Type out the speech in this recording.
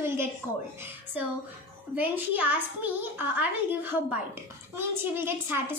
Will get cold. So when she asks me, I will give her bite. Means she will get satisfied.